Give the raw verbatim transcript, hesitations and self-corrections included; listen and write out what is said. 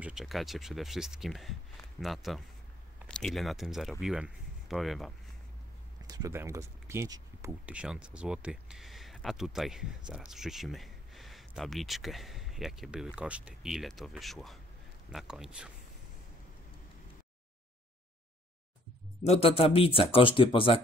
Że czekacie przede wszystkim na to, ile na tym zarobiłem. Powiem wam, sprzedałem go za pięć i pół tysiąca złotych, a tutaj zaraz wrzucimy tabliczkę, jakie były koszty, ile to wyszło na końcu. No ta tablica, koszty po zakup.